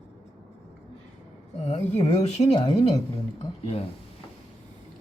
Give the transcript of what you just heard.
아, 이게 묘신이 아니네, 그러니까. 예.